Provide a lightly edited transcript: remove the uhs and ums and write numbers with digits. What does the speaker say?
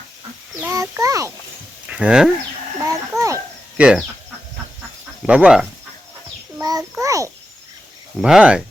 হ্যাঁ, কে বাবা? ভাই।